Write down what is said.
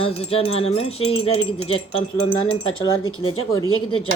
Nazlıcan Hanım'ın şeyleri gidecek, pantolonlarının paçaları dikilecek, oraya gideceğim.